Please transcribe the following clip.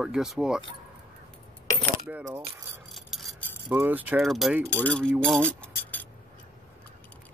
Guess what? Pop that off. Buzz, chatterbait, whatever you want.